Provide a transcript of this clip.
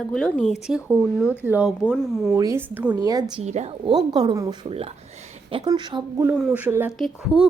গুলো নিয়েছি হলুদ, লবণ, মরিচ, ধনিয়া, জিরা ও গরম মশলা। এখন সবগুলো মশলাকে খুব